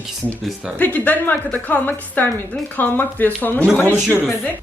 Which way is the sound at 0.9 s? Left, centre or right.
Left.